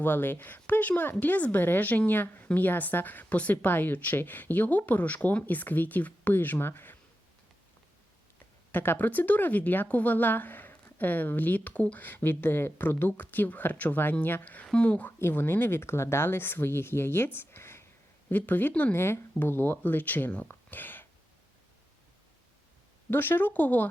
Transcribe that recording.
Пижма для збереження м'яса, посипаючи його порошком із квітів пижма. Така процедура відлякувала влітку від продуктів харчування мух, і вони не відкладали своїх яєць, відповідно, не було личинок. До широкого